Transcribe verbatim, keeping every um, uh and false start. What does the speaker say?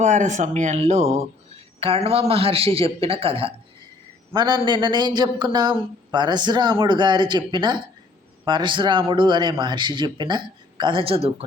వార సమయంలో కణ్వ మహర్షి చెప్పిన కథ. మనం నిన్ననేం చెప్పుకున్నాం? పరశురాముడు గారు చెప్పిన, పరశురాముడు అనే మహర్షి చెప్పిన కథ చదువుకున్నాం.